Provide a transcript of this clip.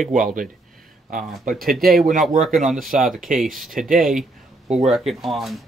Welded. But today we're not working on the side of the case. Today we're working on